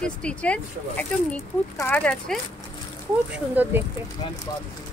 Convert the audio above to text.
স্টিচের একদম নিখুঁত কাজ আছে, খুব সুন্দর দেখতে।